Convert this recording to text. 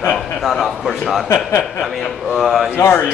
No, of course not. I mean, Sorry.